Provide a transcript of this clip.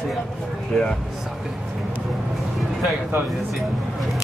Yeah. Suck it. I told you, that's it.